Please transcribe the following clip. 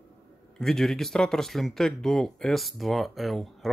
Видеорегистратор SlimTech Dual S2L.